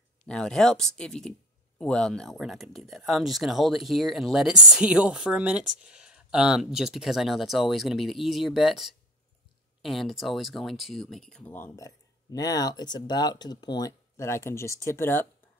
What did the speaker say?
Now it helps if you can, well, no, we're not going to do that. I'm just going to hold it here and let it seal for a minute, just because I know that's always going to be the easier bet, and it's always going to make it come along better. Now it's about to the point that I can just tip it up.